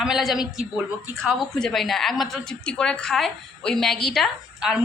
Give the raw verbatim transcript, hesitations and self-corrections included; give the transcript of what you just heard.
ঝামেলা যে আমি কী বলবো, কী খাওয়াবো খুঁজে পাই না। একমাত্র তৃপ্তি করে খায় ওই ম্যাগিটা আর।